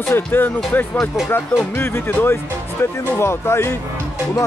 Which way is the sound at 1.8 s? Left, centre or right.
Left.